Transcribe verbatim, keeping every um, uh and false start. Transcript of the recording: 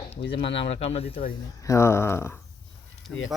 ওই যে মানে আমরা কামড়া দিতে পারি না। হ্যাঁ।